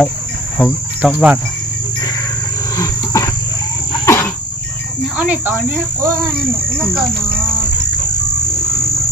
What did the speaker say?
Hậu tao vạt. Nó này tao nè, có một cái cờ nó.